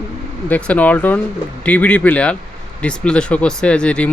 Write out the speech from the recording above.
দেখছেন Walton DVD player ডিসপ্লেতে show করছে, এই যে।